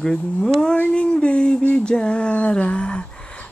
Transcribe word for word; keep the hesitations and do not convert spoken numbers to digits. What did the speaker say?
Good morning, baby Jara.